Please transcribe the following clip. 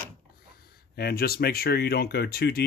And just make sure you don't go too deep.